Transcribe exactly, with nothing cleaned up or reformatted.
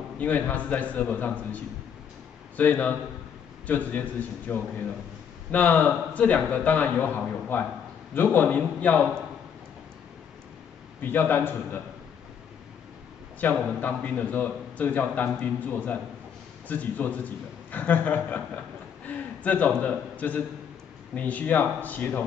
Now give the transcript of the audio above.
因为它是在 server 上执行，所以呢，就直接执行就 OK 了。那这两个当然有好有坏。如果您要比较单纯的，像我们当兵的时候，这个叫单兵作战，自己做自己的。这种的，就是你需要协同。